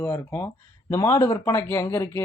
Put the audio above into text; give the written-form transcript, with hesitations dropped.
இருக்கும். இந்த மாடு விற்பனைக்கு எங்கே இருக்குது?